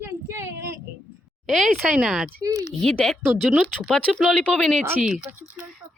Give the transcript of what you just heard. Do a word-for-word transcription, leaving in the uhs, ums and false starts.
এই সাইনাজ, ইয়ে দেখ, তোর জন্য ছুপা ছুপ ললিপপ এনেছি।